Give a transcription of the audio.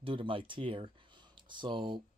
due to my tier. So